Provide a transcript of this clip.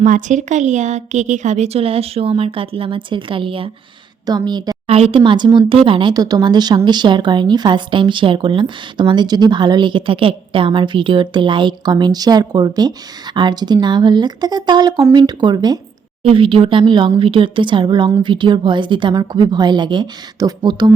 মাছের কালিয়া কে কে খাবে চলে আসো আমার কাতলা মাছের কালিয়া। তো আমি এটা বাড়িতে মাঝে মধ্যেই বানাই, তো তোমাদের সঙ্গে শেয়ার করিনি, first time share করলাম। তোমাদের যদি ভালো লেগে থাকে একটা আমার ভিডিওতে like comment share করবে, আর যদি না ভালো লাগে থাকে তাহলে কমেন্ট করবে। এই ভিডিওটা আমি লং ভিডিওতে ছাড়বো, লং ভিডিওর ভয়েস দিতে আমার খুবই ভয় লাগে। তো প্রথম।